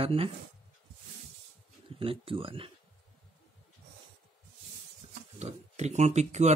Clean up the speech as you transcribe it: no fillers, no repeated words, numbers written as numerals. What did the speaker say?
ને અને QR ને. તો ત્રિકોણ PQR.